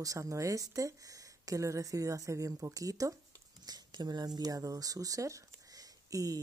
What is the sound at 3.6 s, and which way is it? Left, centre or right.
Speech, right.